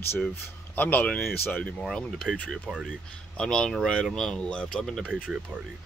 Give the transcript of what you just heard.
I'm not on any side anymore. I'm in the Patriot Party. I'm not on the right. I'm not on the left. I'm in the Patriot Party.